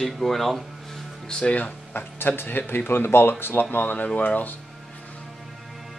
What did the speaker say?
Keep going on. You can see I tend to hit people in the bollocks a lot more than everywhere else.